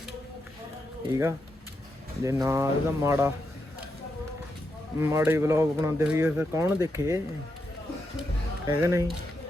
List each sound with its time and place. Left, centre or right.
1.1 s speech: centre
4.9 s speech: centre
8.6 s speech: centre